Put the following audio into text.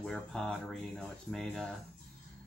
Ware pottery, you know, it's made.